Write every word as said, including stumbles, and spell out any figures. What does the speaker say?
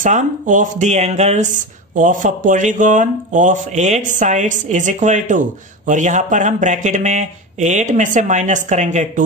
Sum of the angles of a polygon of eight sides is equal to, और यहाँ पर हम bracket में एट में से माइनस करेंगे टू।